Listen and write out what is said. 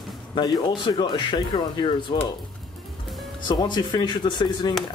Now you also got a shaker on here as well. So once you finish with the seasoning,